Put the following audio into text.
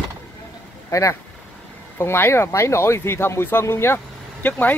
Đây nè. Phần máy là máy nổ thì thầm mùi xuân luôn nhá. Chiếc máy.